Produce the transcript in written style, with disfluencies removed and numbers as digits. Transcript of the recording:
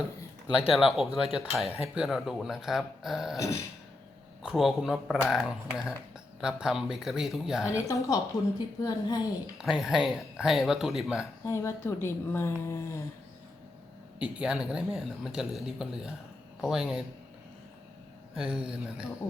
หลังจากเราอบเราจะถ่ายให้เพื่อนเราดูนะครับครัวคุณมะปรางนะฮะรับทำเบเกอรี่ทุกอย่าง อันนี้ต้องขอบคุณที่เพื่อนให้ ให้วัตถุดิบมา ให้วัตถุดิบมา อีกอันหนึ่งก็ได้แม่นะมันจะเหลือดีกว่าเหลือ เพราะว่ายังไง เออนั่นแหละ